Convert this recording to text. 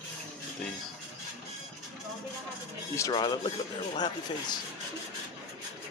These. Easter Island. Look at their little happy face.